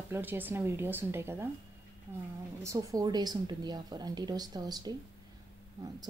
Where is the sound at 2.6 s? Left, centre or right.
Centre.